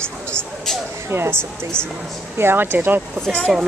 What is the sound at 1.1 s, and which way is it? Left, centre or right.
Speech, right.